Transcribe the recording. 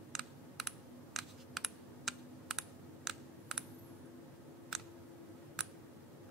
(no speech)